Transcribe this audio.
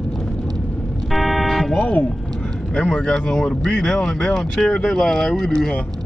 Whoa, they must got somewhere to be. They don't cherish their life like we do, huh?